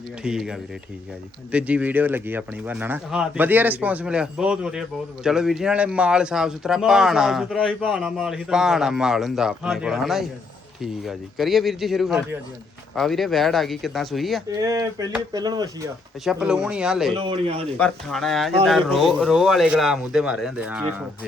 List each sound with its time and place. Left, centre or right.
0.2 s speech: centre
14.5 s speech: centre
16.2 s speech: centre
17.2 s a man's voice: right
17.7 s speech: centre